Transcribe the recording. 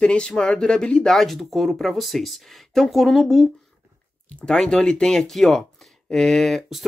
Experiência de maior durabilidade do couro para vocês. Então, couro Nobu, tá? Então ele tem aqui, ó, os